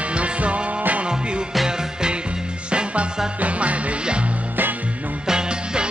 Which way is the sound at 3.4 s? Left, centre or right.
Right.